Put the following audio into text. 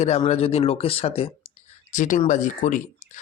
আমরা যদি লোকের সাথে চিটিংবাজি করি।